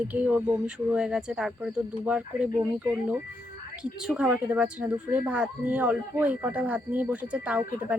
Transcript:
থেকেই ওর বমি শুরু হয়ে গেছে। তারপরে তো দুবার করে বমি করলো, কিচ্ছু খাবার খেতে পারছে না। দুপুরে ভাত নিয়ে অল্প এই কটা ভাত নিয়ে বসেছে, তাও খেতে পারে।